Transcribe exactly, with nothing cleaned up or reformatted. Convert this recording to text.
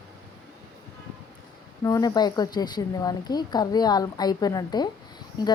నూనె పైకి వచ్చేసింది మనకి. కర్రీ ఆల్ అయిపోయినట్టే. ఇంకా.